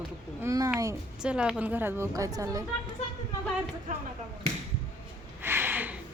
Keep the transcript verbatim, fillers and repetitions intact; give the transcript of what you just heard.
नाही, चला आपण घरात बघू काय चाललंय. डॉक्टर सांगतात ना बाहेरचं खाऊ नका म्हणून.